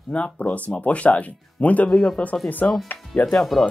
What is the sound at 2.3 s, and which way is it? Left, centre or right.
Speech, left.